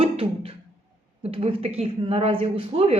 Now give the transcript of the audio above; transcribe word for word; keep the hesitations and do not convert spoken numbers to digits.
Ви тут. От ви в таких наразі условиях.